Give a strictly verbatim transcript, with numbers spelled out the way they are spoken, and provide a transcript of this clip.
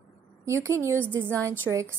You can use design tricks.